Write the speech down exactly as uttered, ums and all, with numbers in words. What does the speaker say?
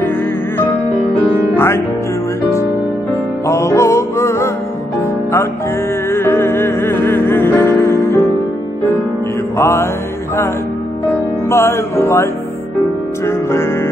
I'd do it all over again. If I had my life to live.